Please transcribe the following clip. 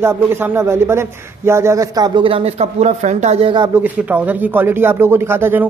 आप लोगों के सामने अवेलेबल है। यह आ जाएगा इसका आप लोगों के सामने इसका पूरा फ्रंट आ जाएगा। आप लोग इसकी ट्राउजर की क्वालिटी आप लोगों को दिखाता चलूँ।